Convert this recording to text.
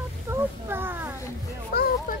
Boba. Boba.